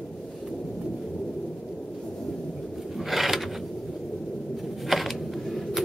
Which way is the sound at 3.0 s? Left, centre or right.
Centre.